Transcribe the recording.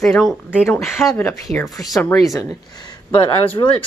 They don't have it up here for some reason. But I was really